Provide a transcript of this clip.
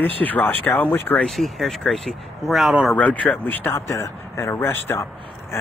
This is Roscoe. I'm with Gracie. Here's Gracie. We're out on a road trip and we stopped at a rest stop.